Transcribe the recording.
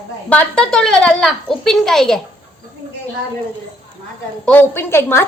ಭತ್ತ ತೊಳೆಯೋದಲ್ಲ, ಉಪ್ಪಿನಕಾಯಿಗೆ. ಓ, ಉಪ್ಪಿನಕಾಯಿಗೆ.